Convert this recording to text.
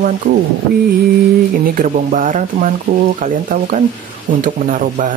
Temanku. Wih, ini gerbong barang temanku. Kalian tahu kan, untuk menaruh barang.